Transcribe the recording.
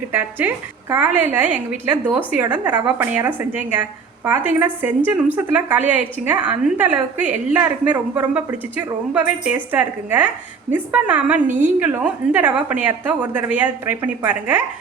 கிட்டாச்சு. காலையில் எங்கள் வீட்டில் தோசையோட இந்த ரவா பணியாரம் செஞ்சேங்க. பார்த்தீங்கன்னா செஞ்ச நிமிஷத்தில் காலி ஆயிடுச்சுங்க. அந்த அளவுக்கு எல்லாருக்குமே ரொம்ப ரொம்ப பிடிச்சிச்சு. ரொம்பவே டேஸ்ட்டாக இருக்குங்க. மிஸ் பண்ணாமல் நீங்களும் இந்த ரவா பணியாரத்தை ஒரு தடவையாக ட்ரை பண்ணி பாருங்கள்.